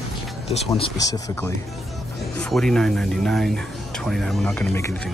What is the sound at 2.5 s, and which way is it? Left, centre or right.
Speech, centre.